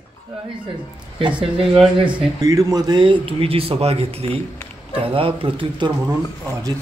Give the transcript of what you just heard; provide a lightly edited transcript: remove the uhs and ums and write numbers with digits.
आहेतच, त्याच्यात वादच नाही. बीडमध्ये तुम्ही जी सभा घेतली त्याला प्रत्युत्तर म्हणून अजित.